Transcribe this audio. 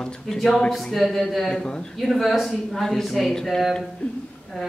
The jobs, the university, how do you say, the